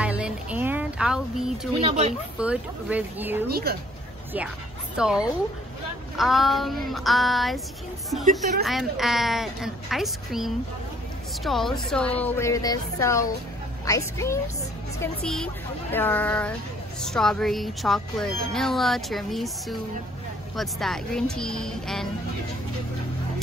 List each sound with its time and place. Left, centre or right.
0.0 s a sound: centre
1.8 s speech: centre
2.3 s speech: centre
3.4 s speech: right
4.9 s speech: centre